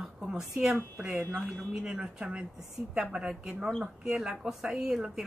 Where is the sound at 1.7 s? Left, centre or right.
Centre.